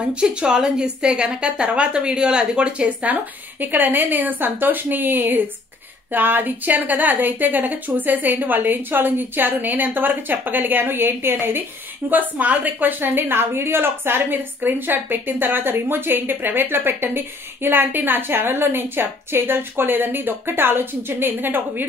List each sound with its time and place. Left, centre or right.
0.1 s a woman's voice: centre
3.6 s a woman's voice: right
12.1 s a woman's voice: right